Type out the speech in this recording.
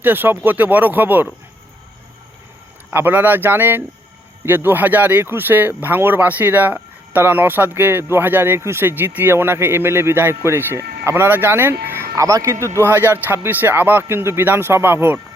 সব করতে বড় খবর, আপনারা জানেন যে 2021-এ ভাঙড়বাসীরা তারা নওশাদকে 2021-এ জিতিয়ে ওনাকে এমএলএ বিধায়ক করেছে। আপনারা জানেন। আবার কিন্তু 2026-এ আবার কিন্তু বিধানসভা ভোট।